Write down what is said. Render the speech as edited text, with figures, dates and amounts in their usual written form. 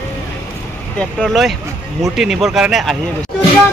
Tractor লৈ মূৰ্তি নিবৰ কাৰণে আহি গৈছে।